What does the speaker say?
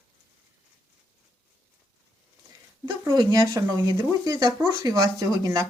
Доброго дня, шановні друзі! Запрошую вас сьогодні на